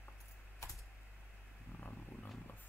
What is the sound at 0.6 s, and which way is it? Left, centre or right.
Typing, left.